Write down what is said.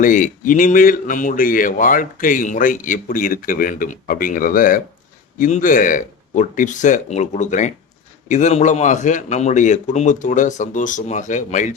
இனிமேல் நம்முடைய வாழ்க்கை முறை எப்படி இருக்க வேண்டும் அப்படிங்கிறத இந்த ஒரு டிப்ஸை உங்களுக்கு கொடுக்குறேன். இதன் மூலமாக நம்முடைய குடும்பத்தோட சந்தோஷமாக மகிழ்ச்சி.